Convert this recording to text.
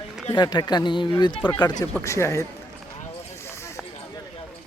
या ठिकाणी विविध प्रकारचे पक्षी आहेत.